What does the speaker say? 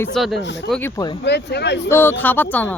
있어야 되는데 골키퍼에. 왜 제가 있어? 너 다 봤잖아.